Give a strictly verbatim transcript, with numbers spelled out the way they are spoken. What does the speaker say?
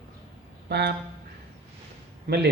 ปั๊บ มัน